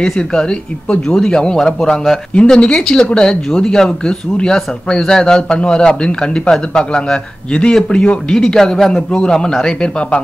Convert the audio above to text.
பேசியிருக்காரு. இப்போ ஜோதிகாவும் வரப்போறாங்க. இந்த நிகழ்ச்சியில கூட ஜோதிகாவுக்கு சூர்யா சர்ப்ரைஸா ஏதாவது பண்ணுவாரு அப்படின்னு கண்டிப்பா எதிர்பார்க்கலாங்க. எது எப்படியோ டிடிக்காகவே அந்த ப்ரோக்ராமை நிறைய பேர் பார்ப்பாங்க.